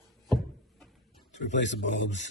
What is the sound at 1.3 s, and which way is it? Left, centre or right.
Speech, left.